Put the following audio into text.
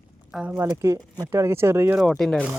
ആ വലയ്ക്ക് മറ്റേ വലയ്ക്ക് ചെറിയൊരു ഓട്ട ഉണ്ടായിരുന്നു.